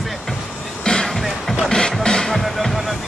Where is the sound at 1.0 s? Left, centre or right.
Centre.